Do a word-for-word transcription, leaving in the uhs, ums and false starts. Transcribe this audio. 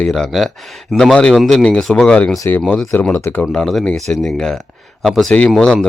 செய்கிறாங்க. இந்த மாதிரி வந்து நீங்கள் சுபகாரியங்கள் செய்யும் போது திருமணத்துக்கு உண்டானது நீங்கள் செஞ்சீங்க. அப்போ செய்யும் போது அந்த.